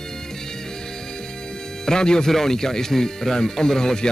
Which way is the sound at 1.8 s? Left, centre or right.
Left.